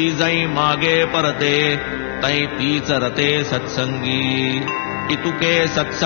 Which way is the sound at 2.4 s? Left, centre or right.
Centre.